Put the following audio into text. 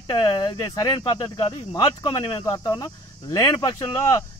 ఇది సరైన పద్ధతి కాదు, ఇది మార్చుకోమని మేము కోరుతా ఉన్నాం. లేని పక్షంలో